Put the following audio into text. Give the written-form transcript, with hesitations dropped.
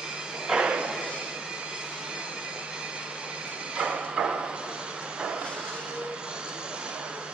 (no speech)